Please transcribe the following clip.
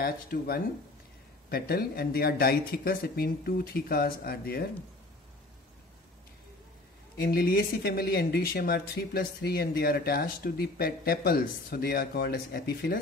Attached to one petal, and they are dithecous, it means two thecas are there. In Liliaceae family, androecium are 3 plus 3 and they are attached to the tepals, so they are called as epiphyllous.